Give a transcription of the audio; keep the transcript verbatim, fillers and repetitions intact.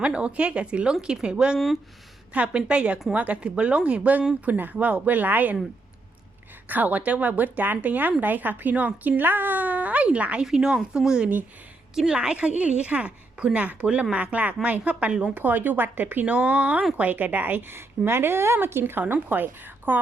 มันโอเคก็สิลงคลิปให้เบิ่ง ถ้าเป็นตาอยากหัวก็สิบ่ลงให้เบิ่งพู้นน่ะเว้าไปหลายอั่น ข้าวก็จักว่าเบิดจานแต่ยามใดค่ะ พี่น้องกินหลายหลายพี่น้องซุมื้อนี้กินหลายคักอีหลีค่ะพู้นน่ะผลหมากรากไม้พาปันหลวงพ่ออยู่วัดแต่พี่น้องข่อยก็ได้มาเด้อมากินข้าวนำข่อยขอ